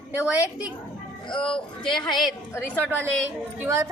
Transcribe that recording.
ते वैयक्तिक जे आहेत रिसॉर्टवाले किंवा.